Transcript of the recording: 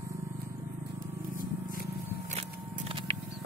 (no speech)